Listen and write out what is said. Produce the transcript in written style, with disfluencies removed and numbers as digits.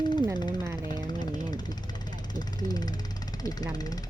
นนะนู้นมาแล้วนู่นนู่นอีกที่หนึ่งอีกลำนึง